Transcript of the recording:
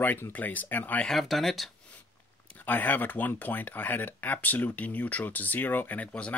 Right in place. And I have done it. I have at one point, I had it absolutely neutral to zero, and it was an